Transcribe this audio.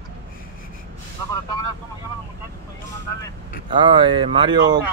No, pero de todas maneras, ¿cómo se llaman los muchachos para yo mandarles? Ah, Mario.